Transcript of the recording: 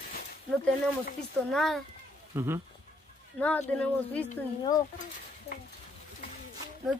No tenemos visto nada. Nada tenemos visto y no.